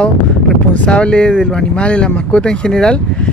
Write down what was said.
Responsable de los animales, las mascotas en general.